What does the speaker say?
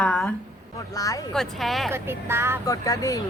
กดไลค์ กดแชร์ กดติดตาม กดกระดิ่ง